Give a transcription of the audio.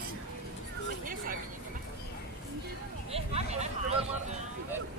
你企喺上面嘅咩？你媽咪喺下面。